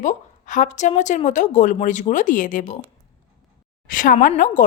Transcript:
Half চামচের মতো গোলমরিচ গুঁড়ো দিয়ে দেব। সামান্য।